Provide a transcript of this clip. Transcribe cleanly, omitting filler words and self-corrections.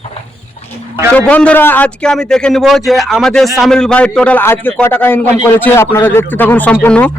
তো বন্ধুরা, আজকে আমি দেখে নেব যে আমাদের সামিরুল ভাই টোটাল আজকে ক টাকা ইনকাম করেছে। আপনারা দেখতে থাকুন সম্পূর্ণ।